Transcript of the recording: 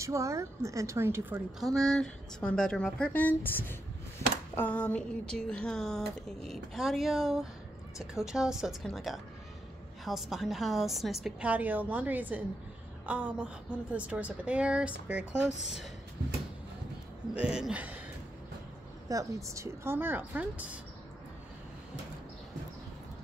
2R at 2240 Palmer. It's one bedroom apartment. You do have a patio. It's a coach house, so it's kind of like a house behind a house. Nice big patio. Laundry is in one of those doors over there, so very close. And then that leads to Palmer out front.